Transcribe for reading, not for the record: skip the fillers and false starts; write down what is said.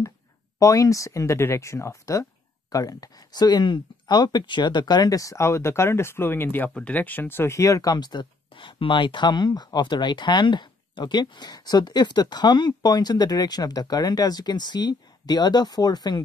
points in the direction of the current. So in our picture, the current is flowing in the upward direction. So here comes my thumb of the right hand. Okay, so if the thumb points in the direction of the current, as you can see, the other four